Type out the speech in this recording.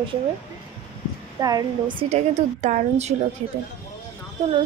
তার লস্যিটা কিন্তু দারুণ ছিল খেতে। তো।